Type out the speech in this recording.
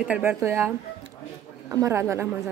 Está Alberto ya amarrando las manzanas.